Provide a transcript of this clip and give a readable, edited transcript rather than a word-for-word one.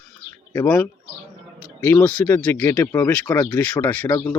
এবং এই মসজিদের যে গেটে প্রবেশ করার দৃশ্যটা সেটাও কিন্তু।